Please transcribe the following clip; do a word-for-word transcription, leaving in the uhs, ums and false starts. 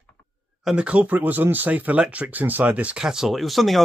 And the culprit was unsafe electrics inside this kettle. It was something I